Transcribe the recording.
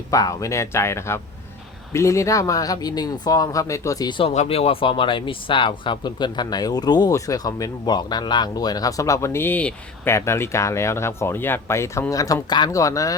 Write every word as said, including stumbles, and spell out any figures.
เปล่าไม่แน่ใจนะครับ บิลลิด้ามาครับอีกหนึ่งฟอร์มครับในตัวสีส้มครับเรียกว่าฟอร์มอะไรไม่ทราบครับ เพื่อนๆท่านไหนรู้ช่วยคอมเมนต์บอกด้านล่างด้วยนะครับสำหรับวันนี้ แปด นาฬิกาแล้วนะครับ ขออนุญาตไปทำงานทำการก่อนนะ